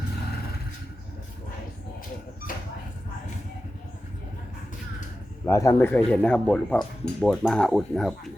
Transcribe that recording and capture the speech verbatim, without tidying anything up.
หลายท่านไม่เคยเห็นนะครับโบสถ์พระโบสถ์มหาอุดนะครับ